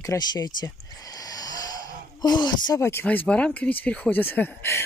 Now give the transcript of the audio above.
Прекращайте. Вот, собаки мои с баранками теперь ходят.